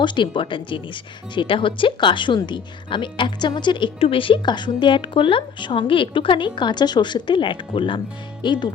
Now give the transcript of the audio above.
Most important জিনিস, সেটা হচ্ছে কাসুন্দি। আমি 1 চামচের একটু বেশি কাসুন্দি অ্যাড করলাম, সঙ্গে একটুখানি কাঁচা সর্ষের তেল অ্যাড করলাম। এই দুটো।